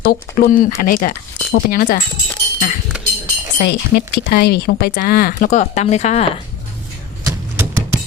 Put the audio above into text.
ตกหล่นอันใดก็บ่เป็นหยังนะจ้ะ อ่ะ ใส่เม็ดพริกไทยลงไปจ้า แล้วก็ตำเลยค่ะ